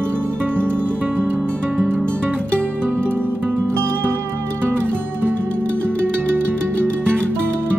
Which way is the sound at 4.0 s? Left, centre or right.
Right.